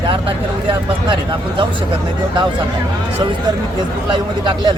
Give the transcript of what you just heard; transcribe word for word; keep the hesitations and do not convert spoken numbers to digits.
चार तारखेला उद्या बसणार आहेत, आपण जाऊ शकत नाही, तो डाव चालला. सविस्तर मी फेसबुक लाईव्हमध्ये टाकलेलं.